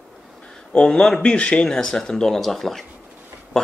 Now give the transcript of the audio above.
Onlar bir şeyin həsrətində olacaqlar.